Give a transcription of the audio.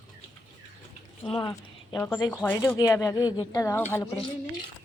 মা, এবার কোথায় ঘরে ঢুকে যাবে, আগে গেটটা দাও ভালো করে।